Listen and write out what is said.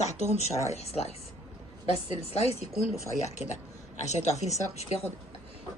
قطعتهم شرايح slice، بس ال slice يكون رفيع كده عشان انتوا عارفين السمك مش بياخد.